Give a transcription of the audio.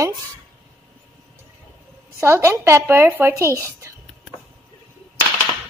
Salt and pepper for taste.